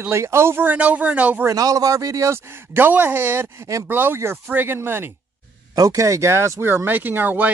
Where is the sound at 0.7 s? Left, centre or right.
Right.